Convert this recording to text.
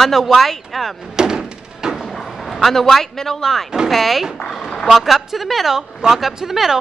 On the white middle line, okay? Walk up to the middle, walk up to the middle.